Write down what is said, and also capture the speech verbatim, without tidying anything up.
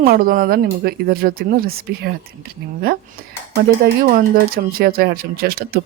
ಮಾಡೋದು ಅನ್ನೋದನ್ನ ನಿಮ್ಗೆ ಇದ್ರ ಜೊತೆನೂ ರೆಸಿಪಿ ಹೇಳ್ತೀನಿ ರೀ ನಿಮ್ಗೆ. ಮೊದಲೇದಾಗಿ ಒಂದು ಚಮಚ ಅಥವಾ ಎರಡು ಚಮಚ ಅಷ್ಟು ತುಪ್ಪ.